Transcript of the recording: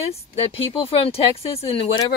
That people from Texas and whatever